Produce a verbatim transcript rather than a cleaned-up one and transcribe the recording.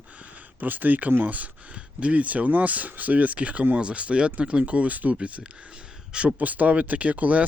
Простий КАМАЗ. Дивіться, у нас в совєтських КАМАЗах стоять наклинкові ступиці. Щоб поставити таке колесо,